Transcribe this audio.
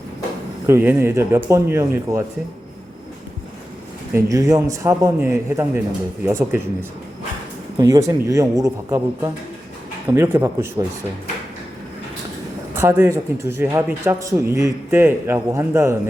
그리고 얘는 얘들아 몇 번 유형일 것 같아? 얘 유형 4번에 해당되는 거예요. 그 6개 중에서. 그럼 이걸 쌤 유형 5로 바꿔볼까? 그럼 이렇게 바꿀 수가 있어. 카드에 적힌 두 수의 합이 짝수일 때라고 한 다음에.